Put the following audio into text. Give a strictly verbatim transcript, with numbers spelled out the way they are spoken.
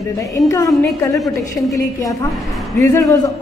है। इनका हमने कलर प्रोटेक्शन के लिए किया था, रिजल्ट वाज।